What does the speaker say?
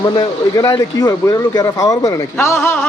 মানে ওইখানে আইলে কি হয়, বইয়ের লোক এরা পাওয়ার পারে নাকি? হ্যাঁ।